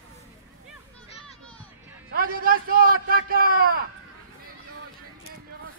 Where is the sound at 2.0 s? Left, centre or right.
Right.